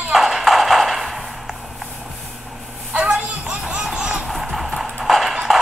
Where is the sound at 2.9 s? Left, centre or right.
Centre.